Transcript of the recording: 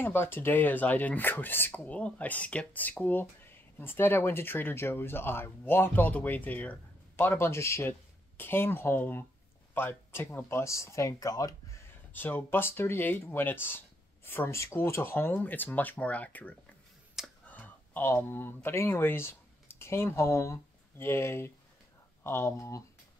About today is I didn't go to school. I skipped school. Instead, I went to Trader Joe's. I walked all the way there, bought a bunch of shit, came home by taking a bus, thank God. So bus 38, when it's from school to home, it's much more accurate. But anyways, came home, yay.